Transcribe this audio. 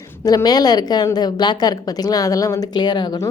இதில் மேலே இருக்க அந்த பிளாக்காக இருக்குது பார்த்தீங்களா, அதெல்லாம் வந்து கிளியர் ஆகணும்.